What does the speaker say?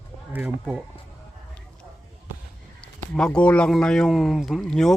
Ayan po. Magulang na yung nyog.